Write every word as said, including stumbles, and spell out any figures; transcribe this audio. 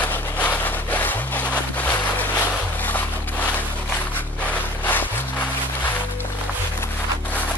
(no speech)